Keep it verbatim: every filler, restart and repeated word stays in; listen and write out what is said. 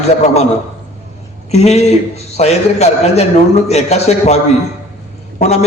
सांगितल्याप्रमाणे की ही सह्याद्री कारखान्याची निवडणूक एकास एक व्हावी म्हणून आम्ही.